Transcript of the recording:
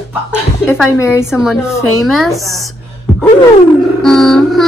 If I married someone famous,